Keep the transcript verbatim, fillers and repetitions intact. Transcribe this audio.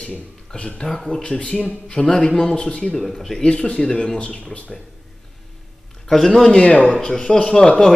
Всім. Каже, так, отче, всім, що навіть моєму сусідові. Каже, і сусідові мусиш простити. Каже, ну ні, отче, що, що, а того.